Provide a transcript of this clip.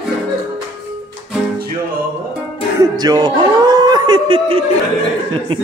Joy!